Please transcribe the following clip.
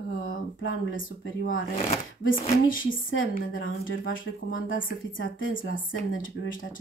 planurile superioare. Veți primi și semne de la îngeri. V-aș recomanda să fiți atenți la semne în ce privește acest